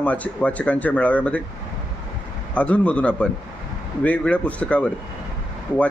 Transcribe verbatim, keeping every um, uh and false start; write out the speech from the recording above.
वाच वाचकांच्या मेळाव्यामध्ये अधूनमधून आपण वेगवेगळ्या पुस्तकावर.